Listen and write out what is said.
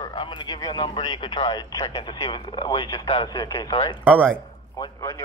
I'm going to give you a number that you could try checking to see what is your status of your case, all right? All right. When you